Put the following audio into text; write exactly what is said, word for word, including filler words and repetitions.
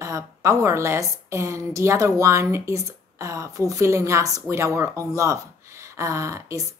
uh, powerless, and the other one is uh, fulfilling us with our own love, uh, is